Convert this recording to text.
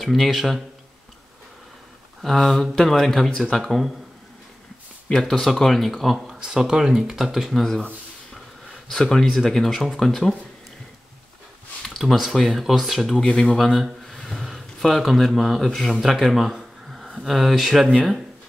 Mniejsze. A ten ma rękawicę taką, jak to sokolnik. O, sokolnik, tak to się nazywa. Sokolnicy takie noszą w końcu. Tu ma swoje ostrze, długie, wyjmowane. Falconer ma, przepraszam, Tracker ma średnie.